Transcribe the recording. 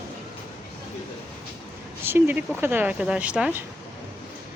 Şimdilik bu kadar arkadaşlar.